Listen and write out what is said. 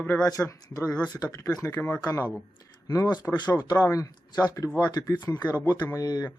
Добрий вечір, дорогі гості та підписники мого каналу. Ну ось пройшов травень, час підбивати підсумки роботи моєї.